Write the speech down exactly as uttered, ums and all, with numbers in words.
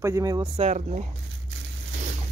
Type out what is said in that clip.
Господи милосердний.